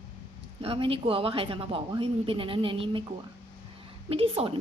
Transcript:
แล้วก็ไม่ได้กลัวว่าใครจะมาบอกว่าเฮ้ยมึงเป็นอย่างนั้นอย่างนี้ไม่กลัว ไม่ได้สน